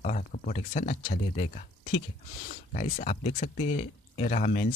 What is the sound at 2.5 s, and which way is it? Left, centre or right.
Speech, left.